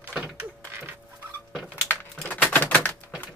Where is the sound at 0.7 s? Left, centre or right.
Right.